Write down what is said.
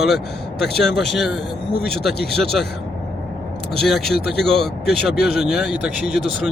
Ale tak chciałem właśnie mówić o takich rzeczach, że jak się takiego piesia bierze, nie? I tak się idzie do schroniska,